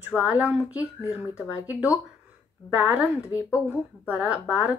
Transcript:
ಜ್ವಾಲಾಮುಖಿ ನಿರ್ಮಿತವಾಗಿದ್ದು, barren ದ್ವೀಪವು Bharat.